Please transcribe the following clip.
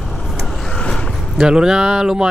Jalurnya lumayan.